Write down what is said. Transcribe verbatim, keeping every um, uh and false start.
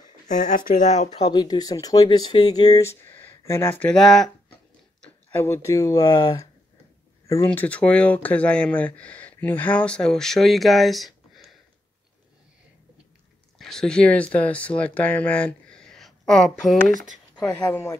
And after that, I'll probably do some Toy Biz figures. And after that, I will do uh, a room tutorial because I am a new house. I will show you guys. So here is the Select Iron Man all posed. Probably have him like